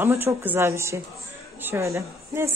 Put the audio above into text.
Ama çok güzel bir şey. Şöyle. Neyse.